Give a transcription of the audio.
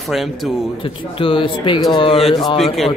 For him to speak or to speak.